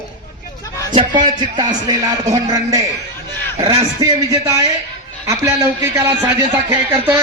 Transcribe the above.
चपळ चित्त असलेला रोहन रंडे राष्ट्रीय विजेता आहे. आपल्या लौकिकाला साजेसा खेळ करतोय.